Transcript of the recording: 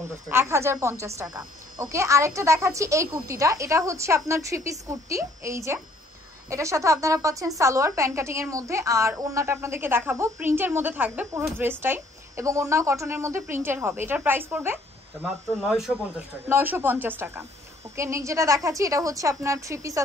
1050 টাকা। ওকে, আরেকটা দেখাচ্ছি এই কুর্তিটা, এটা হচ্ছে আপনার থ্রি পিস কুর্তি। এই যে এটার সাথে আপনারা পাচ্ছেন সালোয়ার প্যান্ট কাটিং এর মধ্যে, আর ওড়নাটা আপনাদেরকে দেখাবো প্রিন্টের মধ্যে থাকবে পুরো ড্রেসটাই, এবং ওড়না কটনের মধ্যে প্রিন্টের হবে। এটার প্রাইস পড়বে মাত্র 950 টাকা। 950 টাকা। ওকে, নেক্সট যেটা দেখাচ্ছি এটা হচ্ছে আপনার থ্রি পিস।